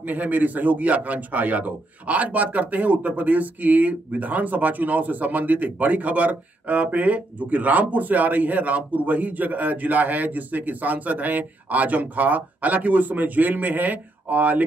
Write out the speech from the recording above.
में है मेरी सहयोगी आकांक्षा यादव। आज बात करते हैं उत्तर प्रदेश की विधानसभा चुनाव से संबंधित एक बड़ी खबर पे जो कि रामपुर से आ रही है। रामपुर वही जिला है जिससे कि सांसद हैं आजम खां। हालांकि वो इस समय जेल में है,